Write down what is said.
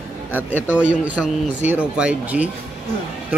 At ito yung isang 05G.